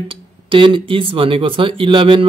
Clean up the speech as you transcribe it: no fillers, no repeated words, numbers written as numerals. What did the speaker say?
10 etch भनेको छ। 11।